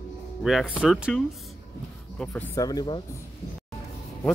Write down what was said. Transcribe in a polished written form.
React Certus, go for 70 bucks.